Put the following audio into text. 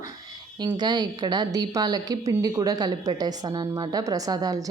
ఇంకా ఇక్కడ దీపాలకి పిండి కూడా కలిపి పెట్టేస్తాను అనమాట ప్రసాదాలు.